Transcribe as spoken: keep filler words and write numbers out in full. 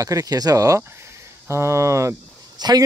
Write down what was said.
그렇게 해서 어, 살균.